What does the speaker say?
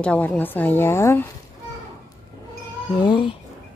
Warna saya. Ini.